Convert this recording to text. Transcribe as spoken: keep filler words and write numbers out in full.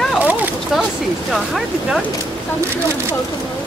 Ja, oh, fantastisch. Nou, hartelijk dank. Zal ik nog een foto mogen?